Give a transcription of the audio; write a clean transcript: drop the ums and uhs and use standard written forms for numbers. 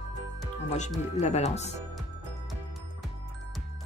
Alors moi, j'ai mis la balance.